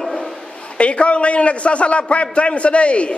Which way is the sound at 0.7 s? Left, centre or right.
Left.